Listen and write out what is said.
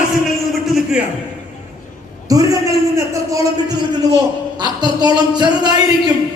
പ്രയാസങ്ങളിൽ നിന്ന് വിട്ടു നിൽക്കുകയാണ്. ദുരിതങ്ങളിൽ നിന്ന് എത്രത്തോളം വിട്ടു നിൽക്കുന്നുവോ അത്രത്തോളം ചെറുതായിരിക്കും.